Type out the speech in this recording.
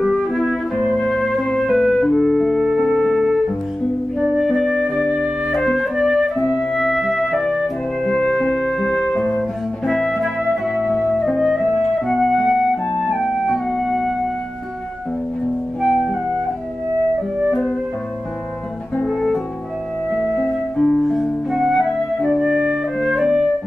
(no speech)